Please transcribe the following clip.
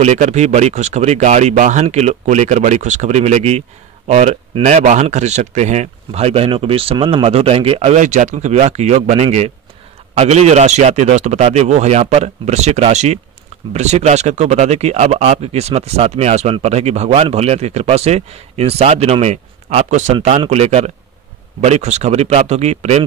को लेकर भी बड़ी खुशखबरी, गाड़ी वाहन को लेकर बड़ी खुशखबरी मिलेगी और नया वाहन खरीद सकते हैं। भाई बहनों के बीच संबंध मधुर रहेंगे। अविवाहित जातकों के विवाह के योग बनेंगे। अगली जो राशि आती है दोस्तों बता दें वो है यहाँ पर वृश्चिक राशि। वृश्चिक राशि को बता दें कि अब आपकी किस्मत सातवें आसमान पर रहेगी। भगवान भोलेनाथ की कृपा से इन 7 दिनों में आपको संतान को लेकर बड़ी खुशखबरी प्राप्त होगी। प्रेम।